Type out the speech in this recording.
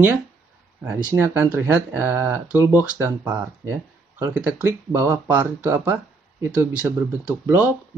Nah, di sini akan terlihat toolbox dan part ya. Kalau kita klik bawah part itu apa? Itu bisa berbentuk blok,